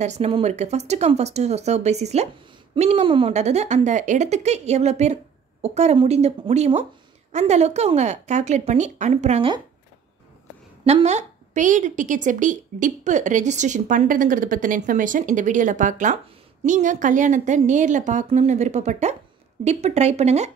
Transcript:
தரிசனமும் இருக்குது. First come first serve பேசிஸில் மினிமம் அமௌண்ட், அதாவது அந்த இடத்துக்கு எவ்வளோ பேர் உட்கார முடியுமோ அந்த அளவுக்கு அவங்க கால்குலேட் பண்ணி அனுப்புகிறாங்க. நம்ம பெய்டு டிக்கெட்ஸ் எப்படி டிப்பு ரெஜிஸ்ட்ரேஷன் பண்ணுறதுங்கிறத பற்றின இன்ஃபர்மேஷன் இந்த வீடியோவில் பார்க்கலாம். நீங்கள் கல்யாணத்தை நேரில் பார்க்கணும்னு விருப்பப்பட்டால் டிப்பு ட்ரை பண்ணுங்கள்.